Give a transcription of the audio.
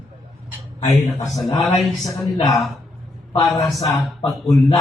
Ay nakasalalay sa kanila para sa pag-unlad.